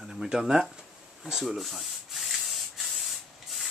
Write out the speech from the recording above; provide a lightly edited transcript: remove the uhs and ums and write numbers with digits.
And then we've done that. Let's see what it looks like.